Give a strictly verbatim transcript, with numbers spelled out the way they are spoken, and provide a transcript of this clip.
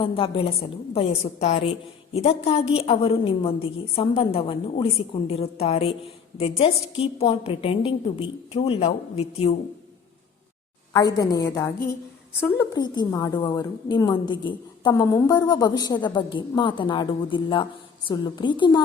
ಸಂಬಂಧ ಬೆಳೆಸಲು ಬಯಸುತ್ತಾರೆ. ಇದಕ್ಕಾಗಿ ಅವರು ನಿಮ್ಮೊಂದಿಗೆ ಸಂಬಂಧವನ್ನು ಉಳಿಸಿಕೊಂಡಿರುತ್ತಾರೆ. They just keep on pretending to be true love with you. ಐದನೆಯದಾಗಿ, ಸುಳ್ಳು ಪ್ರೀತಿ ಮಾಡುವವರು ನಿಮ್ಮೊಂದಿಗೆ ತಮ್ಮ ಮುಂಬರುವ ಭವಿಷ್ಯದ ಬಗ್ಗೆ ಮಾತನಾಡುವುದಿಲ್ಲ. ಸುಳ್ಳು ಪ್ರೀತಿ.